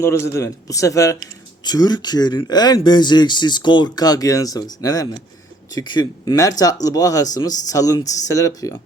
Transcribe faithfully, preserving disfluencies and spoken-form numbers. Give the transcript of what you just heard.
Doğru Demir. Bu sefer Türkiye'nin en beceriksiz korkak yanısı. Neden mi? Çünkü Mert adlı bu ahasımız salıntı seler yapıyor.